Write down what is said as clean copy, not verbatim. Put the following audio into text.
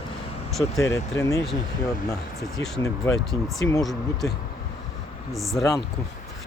Чотири, три нижніх і одна. Це ті, що не бувають в тіні. Ці можуть бути зранку.